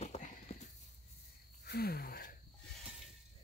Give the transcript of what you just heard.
Whew.